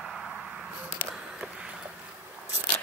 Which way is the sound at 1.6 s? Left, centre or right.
Centre.